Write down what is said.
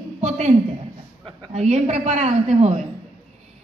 Potente, ¿verdad? Está bien preparado este joven.